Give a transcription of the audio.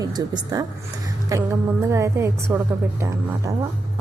మీకు చూపిస్తా. ఇంకా ముందుగా అయితే ఎగ్స్ ఉడకబెట్టా అనమాట.